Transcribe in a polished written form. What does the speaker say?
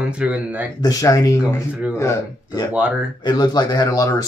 Going through and The Shining, going through the water. It looked like they had a lot of